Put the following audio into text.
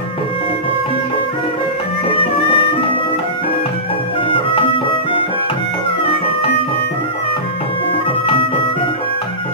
(no speech)